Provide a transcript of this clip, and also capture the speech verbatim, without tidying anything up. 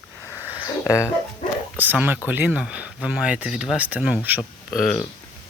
Е, саме коліно ви маєте відвести, ну, щоб е,